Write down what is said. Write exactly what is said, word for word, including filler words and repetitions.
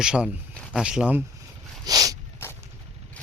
শ্মশান আসলাম।